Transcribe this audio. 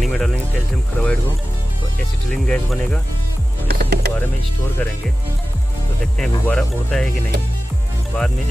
में डालेंगे calcium carbide को तो एसिटिलीन गैस बनेगा और इस गुब्बारे में स्टोर करेंगे। तो देखते हैं गुब्बारा उड़ता है कि नहीं। बाद में।